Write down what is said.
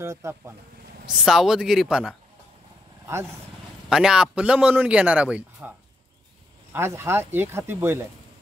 तळतापणा, सावधगिरीपणा आज आणि आपलं म्हणून घेणारा बैल. हा आज हा एक हाती बैल आहे.